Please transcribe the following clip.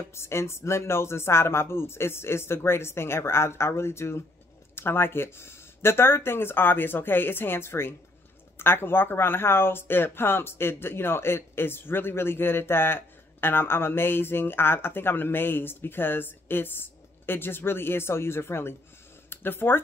Lymph nodes inside of my boobs. It's the greatest thing ever. I really do. I like it. The third thing is obvious, okay? It's hands-free. I can walk around the house. It pumps. It, you know, it is really, really good at that. And I'm amazing. I think I'm amazed because it just really is so user-friendly. The fourth